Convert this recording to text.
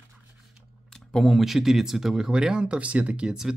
По-моему, 4 цветовых варианта, все такие цвета.